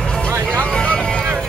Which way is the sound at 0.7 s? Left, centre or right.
Centre.